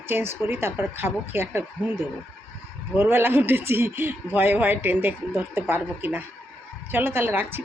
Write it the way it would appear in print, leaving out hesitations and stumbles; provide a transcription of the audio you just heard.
Change করি, তারপরে খাবো, খেয়ে একটা ঘুম দেবো। ভোরবেলা উঠেছি, ভয়ে ভয়ে ট্রেন ধরতে পারবো কি না। চলো তাহলে রাখছি।